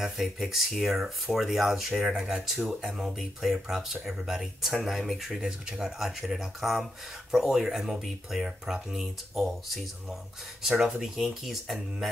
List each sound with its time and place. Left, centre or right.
0.0 s speech: centre